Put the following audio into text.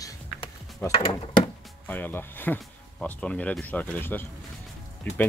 Bastonum, ay Allah. Bastonum yere düştü arkadaşlar. Ben